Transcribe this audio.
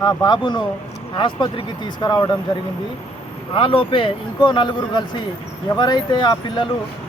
ఆ బాబును ఆసుపత్రికి తీసుకురావడం జరిగింది. ఆ లోపే ఇంకో నలుగురు కలిసి ఎవరైతే ఆ పిల్లలు